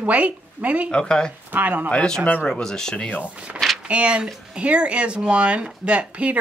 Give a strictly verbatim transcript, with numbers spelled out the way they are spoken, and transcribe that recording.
Weight, maybe? Okay. I don't know. I just remember it was a chenille. And here is one that Peter